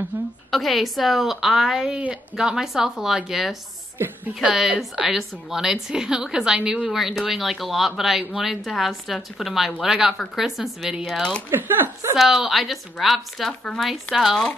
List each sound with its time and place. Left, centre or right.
0.1 s a sound: right
0.5 s a woman's voice: centre
11.5 s speech: right
12.2 s a woman's voice: centre